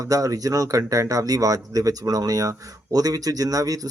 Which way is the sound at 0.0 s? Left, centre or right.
Right.